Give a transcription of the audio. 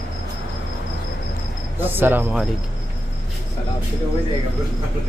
अस्सलाम वालेकुम।